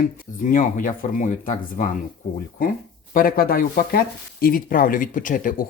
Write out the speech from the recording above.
З нього я формую так звану кульку. Перекладаю в пакет і відправлю відпочити у